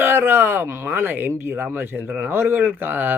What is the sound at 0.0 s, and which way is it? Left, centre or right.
Speech, right.